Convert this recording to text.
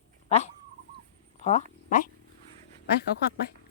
ไป พอ ไป ไป เข้าคอกไป